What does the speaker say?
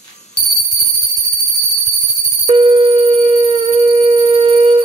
(no speech)